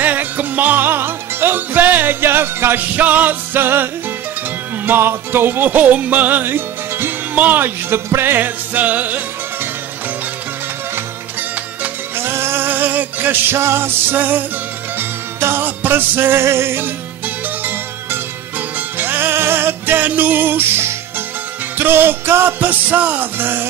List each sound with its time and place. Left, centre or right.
0.0 s music: right
3.0 s music: right
5.8 s music: right
6.4 s music: right
7.3 s music: right
7.9 s music: right
12.2 s music: right
13.6 s music: right
14.1 s music: right
15.0 s music: right
18.8 s music: right
20.0 s music: right